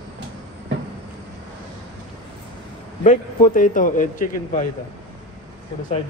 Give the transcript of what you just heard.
Baked potato and chicken fajita for the side.